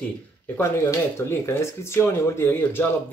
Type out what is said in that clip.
E quando io metto il link nella descrizione vuol dire che io già l'ho